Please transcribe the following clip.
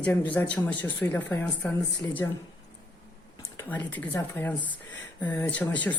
Güzel çamaşır suyuyla fayanslarını sileceğim. Tuvaleti güzel fayans, çamaşır.